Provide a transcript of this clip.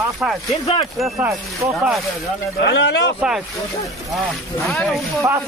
65, 63, 64, 64, હાલો હાલો. 64.